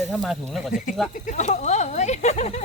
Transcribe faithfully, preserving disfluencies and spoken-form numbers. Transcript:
ถ้ามาถึงแล้วก็จะปิ๊กละ เอ้ย